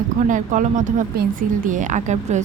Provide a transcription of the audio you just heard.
এখন আর কলম অথবা পেন্সিল দিয়ে আঁকার প্রয়োজন।